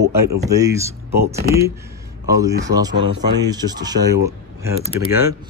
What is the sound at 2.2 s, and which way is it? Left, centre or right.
A man's voice, centre.